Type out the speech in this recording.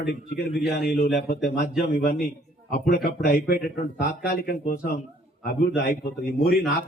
Chicken బిర్యానీలు లేకపోతే మద్యం ఇవన్నీ అప్పటికప్పుడు అయిపోయేటటువంటి తాత్కాలికం కోసం అభివృద్ధి అయిపోతుంది. ఈ మోరీ నాకు.